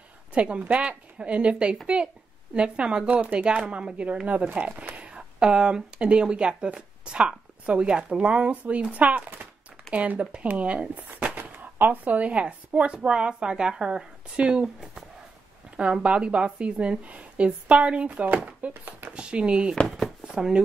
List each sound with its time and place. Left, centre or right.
0.3 s speech: right
11.4 s speech: right; by 14.7 s centre
15.7 s speech: right
18.7 s speech: right
19.1 s speech: right